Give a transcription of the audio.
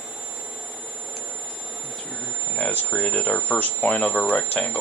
And that has created our first point of our rectangle.